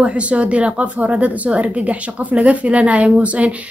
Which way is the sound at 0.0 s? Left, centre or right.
Right.